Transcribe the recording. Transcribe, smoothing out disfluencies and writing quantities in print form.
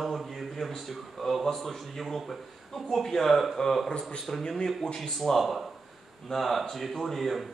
В древностях Восточной Европы. Ну, копья распространены очень слабо на территории.